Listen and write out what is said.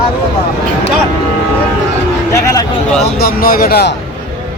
কম দাম নয় বেটা।